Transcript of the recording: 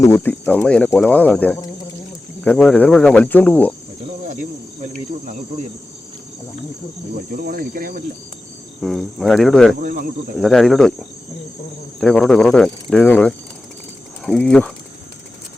കൊത്തി നന്നായി എന്നെ കൊലപാതകം നടത്തിയാ. കയറി കയറി, ഞാൻ വലിച്ചോണ്ട് പോവോ. അധികം വെയിറ്റ് കൊടുക്കണം, അങ്ങ് ഇട്ടോട് ചെല്ലും. വലിച്ചോണ്ട് പോകണമെന്ന് എനിക്കറിയാൻ പറ്റില്ല. അവൻ അടിയിലോട്ട് പോയേ. അങ്ങ് ഇട്ട് കൊടുത്താ. ചേട്ടാ, അടിയിലോട്ട് പോയി. ഇത്രയും പുറോട്ട് പോയി, പുറോട്ട് പോയി. അയ്യോ.